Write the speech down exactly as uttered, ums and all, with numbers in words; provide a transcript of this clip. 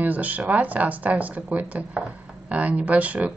Зашивать, а оставить какой-то небольшой.